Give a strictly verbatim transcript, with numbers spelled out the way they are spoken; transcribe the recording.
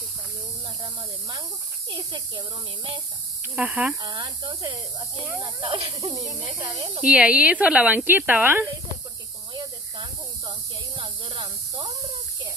Se cayó una rama de mango y se quebró mi mesa. Ajá. Ah, entonces aquí hay una tabla de mi mesa, ¿ves? Y ahí hizo la banquita, ¿va? Le dicen, porque como ellos descansan, entonces aquí hay una gran sombra que...